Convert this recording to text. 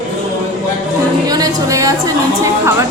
তিনজনে চলে গেছে নিচে খাবার।